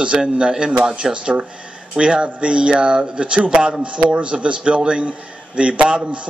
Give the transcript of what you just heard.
In Rochester. We have the two bottom floors of this building. The bottom